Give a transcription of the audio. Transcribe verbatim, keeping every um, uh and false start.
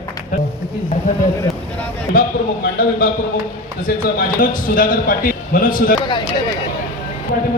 विभाग प्रमुख, मांडव विभाग प्रमुख, तसेच माझे मनोज सुधाकर पाटील, मनोज सुधाकर.